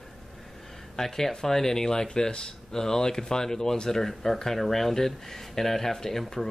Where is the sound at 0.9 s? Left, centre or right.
Centre.